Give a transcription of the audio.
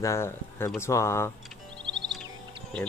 的很不错啊。